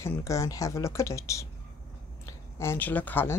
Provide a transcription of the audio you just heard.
Can go and have a look at it. Angela Collins.